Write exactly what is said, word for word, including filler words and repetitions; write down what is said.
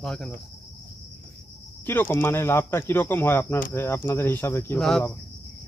বাগান আছে। কিরকম মানে লাভটা কিরকম হয় আপনার আপনাদের হিসাবে কিরকম লাভ? লাভ?